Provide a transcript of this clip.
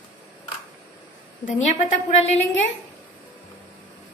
धनिया पत्ता पूरा ले लेंगे।